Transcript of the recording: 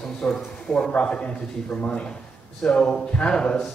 Some sort of for-profit entity for money. So cannabis.